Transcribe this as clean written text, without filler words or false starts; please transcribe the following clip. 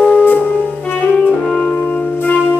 (no speech)